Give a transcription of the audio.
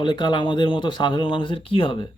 তাহলে কাল আমাদের মতো সাধারণ মানুষের কী হবে?